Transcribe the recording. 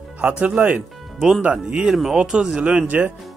Hatırlayın, bundan 20-30 yıl önce